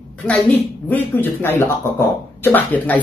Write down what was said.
ថ្ងៃនេះវាគឺជាថ្ងៃល្អក់កករច្បាស់ជាថ្ងៃ។